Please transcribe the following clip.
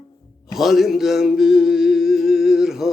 Halimden bir.